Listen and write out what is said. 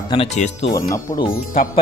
ప్రార్థన చేస్తూ ఉన్నప్పుడు తప్ప.